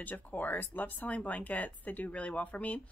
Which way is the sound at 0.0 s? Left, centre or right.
Left.